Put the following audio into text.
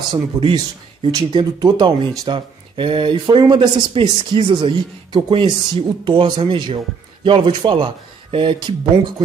Passando por isso, eu te entendo totalmente, tá? E foi uma dessas pesquisas aí que eu conheci o Thors Ramegel. E olha, vou te falar, que bom que